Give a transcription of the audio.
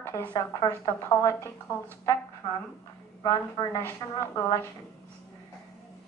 Parties across the political spectrum run for national elections.